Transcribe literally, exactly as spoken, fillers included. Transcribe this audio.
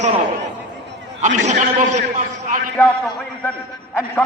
আমি সেখানে বসে Without the reason and.